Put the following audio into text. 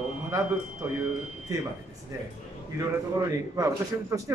学ぶというテーマでですね、いろいろなところに、私として